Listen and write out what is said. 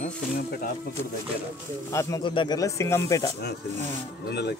సింగంపేట ఆత్మకూరు దగ్గర. ఆత్మకూరు దగ్గరలో సింగంపేట. 2.